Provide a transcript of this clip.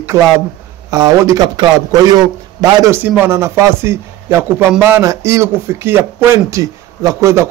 Club, World Cup Club. Kwa hiyo bado Simba wana nafasi ya kupambana ili kufikia pointi za kuweza.